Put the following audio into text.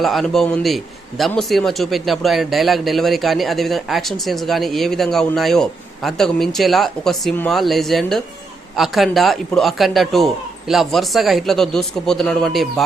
అనుభవం ఉంది. దమ్ము సినిమా చూపెట్టినప్పుడు ఆయన డైలాగ్ డెలివరీ కానీ, అదేవిధంగా యాక్షన్ సీన్స్ కానీ ఏ విధంగా ఉన్నాయో అంతకు మించేలా ఒక సినిమా లెజెండ్ అఖండ, ఇప్పుడు అఖండ 2 ఇలా వరుసగా హిట్లతో దూసుకుపోతున్నటువంటి.